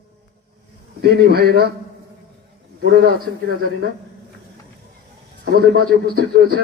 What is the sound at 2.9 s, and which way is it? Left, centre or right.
Speech, right.